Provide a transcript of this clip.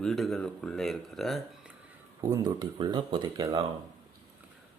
வீடுகளுக்குள்ளே இருக்கிற பூந்தொட்டிக்குள்ளே புதைக்கலாம்.